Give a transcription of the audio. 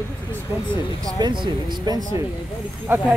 Expensive, expensive, expensive. Okay.